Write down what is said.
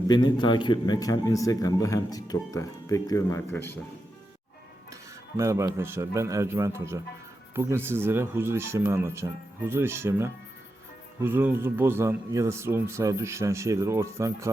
Beni takip etmek hem Instagram'da hem TikTok'ta bekliyorum arkadaşlar. Merhaba arkadaşlar, ben Ercüment Hoca. Bugün sizlere huzur işlemi anlatacağım. Huzur işlemi, huzurunuzu bozan ya da sizi olumsuz düşüren şeyleri ortadan